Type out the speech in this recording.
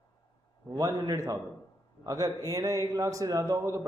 100,000। अगर ANI 1 lakh से ज़्यादा होगा तो।